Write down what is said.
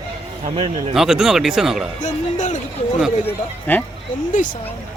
നോക്ക്, ഇത് നോക്കാം, ഡിസൈൻ നോക്കടാ. എന്താണ് ഇത്? ഏ? എന്ത്?